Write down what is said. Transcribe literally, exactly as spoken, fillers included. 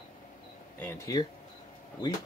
And here we